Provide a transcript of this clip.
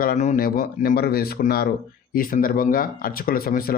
నెమరు వేసుకున్నారు. ఈ సందర్భంగా అర్చకుల సమస్యల.